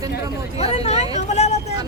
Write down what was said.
नरेंद्र मोदी आलेले आहेत.